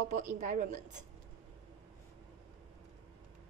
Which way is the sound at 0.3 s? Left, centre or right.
Right.